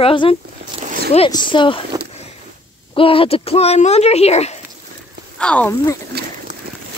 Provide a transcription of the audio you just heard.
Frozen switch, so I'm gonna have to climb under here. Oh man.